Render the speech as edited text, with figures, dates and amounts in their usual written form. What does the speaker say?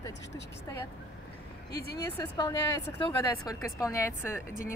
Эти штучки стоят. И Денису исполняется. Кто угадает, сколько исполняется Денису?